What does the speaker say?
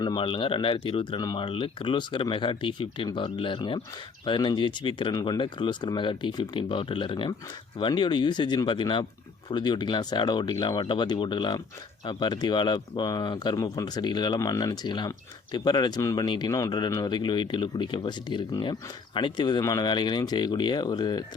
மாடலுங்க. 2022 model Kirloskar mega T15 power டில்லருங்க. 15 HP திறன் கொண்ட கிர்லோஸ்கர் mega T15 power டில்லருங்க. வண்டியோட யூசேஜ்னு பார்த்தீங்கன்னா புழுதி ஓட்டிக்கலாம், சேடை ஓட்டிக்கலாம், வட்டப்பாத்தி போட்டுக்கலாம், பருத்தி, வாழை, கரும்பு போன்ற செடிகளுக்கெல்லாம் மண் அணைச்சிக்கலாம். டிப்பர் அட்டாச்மெண்ட் பண்ணிக்கிட்டிங்கன்னா 1.5 டன் வரைக்கும் வெயிட் இழுக்கக்கூடிய கெப்பாசிட்டி இருக்குங்க. அனைத்து விதமான வேலைகளையும் செய்யக்கூடிய ஒரு.